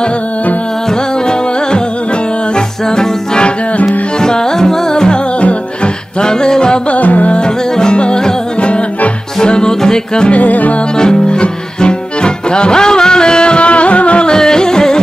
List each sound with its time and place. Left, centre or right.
2.5 s music: left
4.2 s music: centre
6.2 s music: left
6.9 s music: left
7.7 s music: left
9.4 s music: left
10.3 s music: left
11.0 s music: left
14.2 s music: left